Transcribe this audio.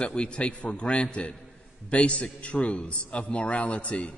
That we take for granted, basic truths of morality.